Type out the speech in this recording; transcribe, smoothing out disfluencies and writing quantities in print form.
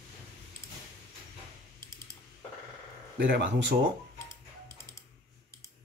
Đây là bảng thông số.